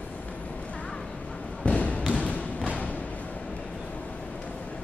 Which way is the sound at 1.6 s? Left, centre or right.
Left.